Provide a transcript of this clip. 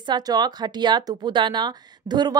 Chowk, Hatia, Tupudana, Dhurwa.